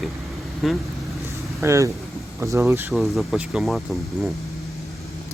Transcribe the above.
М? А я залишилось за пачкоматом, ну.